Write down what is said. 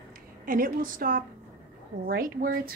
And it will stop right where it's